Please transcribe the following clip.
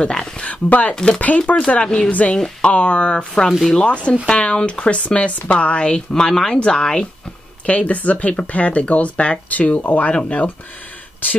For that. But the papers that I'm using are from the Lost and Found Christmas by My Mind's Eye. Okay, this is a paper pad that goes back to, oh, I don't know,